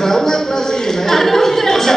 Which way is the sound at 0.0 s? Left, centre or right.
Centre.